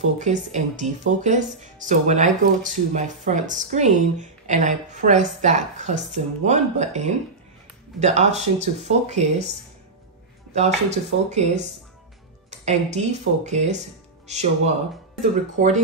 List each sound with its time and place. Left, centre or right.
0.2 s speech: centre
10.5 s speech: centre